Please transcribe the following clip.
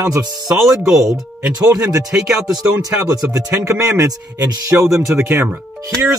Of solid gold and told him to take out the stone tablets of the Ten Commandments and show them to the camera. Here's